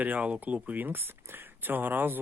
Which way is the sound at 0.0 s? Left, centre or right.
Centre.